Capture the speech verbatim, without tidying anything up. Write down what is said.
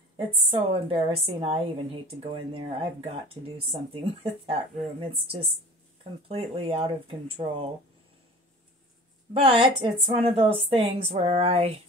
It's so embarrassing. I even hate to go in there. I've got to do something with that room. It's just completely out of control. But it's one of those things where I